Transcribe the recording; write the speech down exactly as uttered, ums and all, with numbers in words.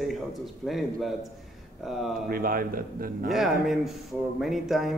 How to explain it, but uh, revive that, that narrative. Yeah, I mean, for many times.